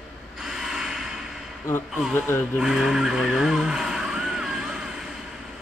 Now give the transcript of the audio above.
Un demi-homme dragon.